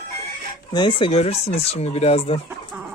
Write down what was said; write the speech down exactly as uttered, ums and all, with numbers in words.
Neyse, görürsünüz şimdi birazdan.